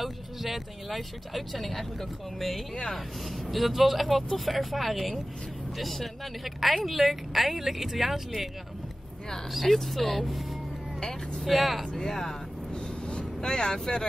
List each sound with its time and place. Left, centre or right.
0.0 s speech: centre
6.4 s speech: centre
9.5 s speech: centre
11.4 s speech: centre
11.9 s speech: centre
12.7 s vehicle: left